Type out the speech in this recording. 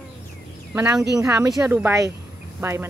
มะนาวจริงค่ะไม่เชื่อดูใบมัน